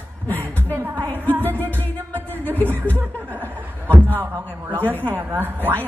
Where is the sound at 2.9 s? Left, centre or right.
Right.